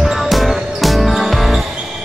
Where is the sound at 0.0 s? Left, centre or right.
Centre.